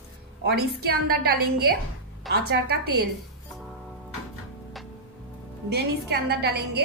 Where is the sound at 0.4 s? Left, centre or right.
Right.